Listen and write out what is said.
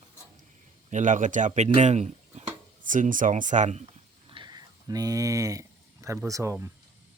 เดี๋ยวเราก็จะเอาไปนึ่ง ซึ่งสองชั้น นี่ท่านผู้ชม